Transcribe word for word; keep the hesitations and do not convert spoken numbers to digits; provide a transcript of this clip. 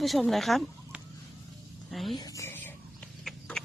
ผู้ชมหน่อยครับ ไหน